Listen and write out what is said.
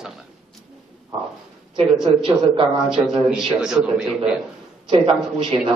好，这就是刚刚就是显示的这张图形呢。